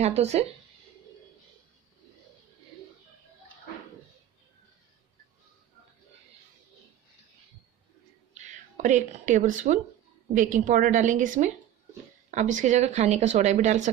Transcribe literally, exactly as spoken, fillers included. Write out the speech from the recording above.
हाथों से। और एक tablespoon baking powder डालेंगे इसमें। आप इसकी जगह खाने का सोडा भी डाल सकते।